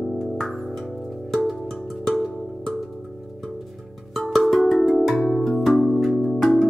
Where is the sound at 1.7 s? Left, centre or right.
Centre.